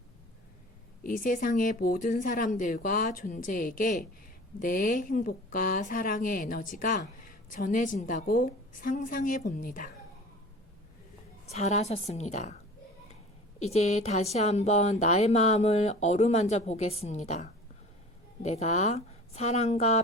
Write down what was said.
이 세상의 모든 사람들과 존재에게 내 행복과 사랑의 에너지가 전해진다고 상상해 봅니다. 잘하셨습니다. 이제 다시 한번 나의 마음을 어루만져 보겠습니다. 내가 사랑과